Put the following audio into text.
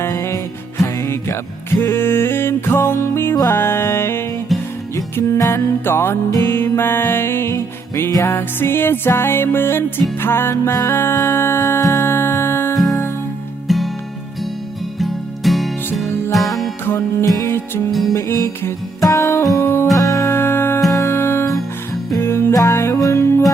ให้กลับคืนคงไม่ไหว หยุดแค่นั้นก่อนดีไหม ไม่อยากเสียใจเหมือนที่ผ่านมา ฉลามคนนี้จะมีแค่เต้า เรื่องรายวัน